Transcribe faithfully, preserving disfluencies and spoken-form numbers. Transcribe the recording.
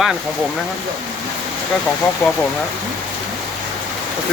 บ้านของผมนะครับ ก็ของครอบครัวผมครับ